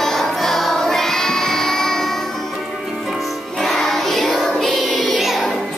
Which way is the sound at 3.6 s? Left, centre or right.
Centre.